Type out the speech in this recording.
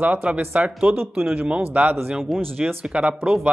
Atravessar todo o túnel de mãos dadas, em alguns dias ficará provado.